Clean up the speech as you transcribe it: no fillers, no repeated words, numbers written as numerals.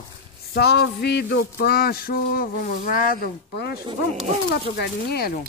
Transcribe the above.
Salve do Pancho, vamos lá, do Pancho. Vamos lá pro galinheiro?